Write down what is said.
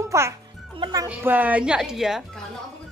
Sumpah, menang banyak dia.